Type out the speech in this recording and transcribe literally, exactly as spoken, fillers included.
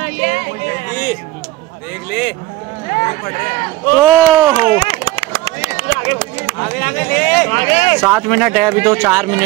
देख ले। ओहो आगे आगे ले। सात मिनट है अभी तो, चार मिनट।